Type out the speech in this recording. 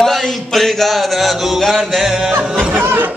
Da empregada do Gardel.